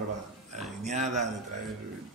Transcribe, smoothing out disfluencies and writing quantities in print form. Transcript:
Alineada, de traer.